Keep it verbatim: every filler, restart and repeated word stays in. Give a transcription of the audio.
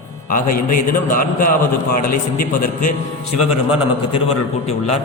ஆக இன்றைய தினம் நான்காவது பாடலை சிந்திப்பதற்கு சிவபெருமான் நமக்கு திருவருள் கூட்டியுள்ளார்.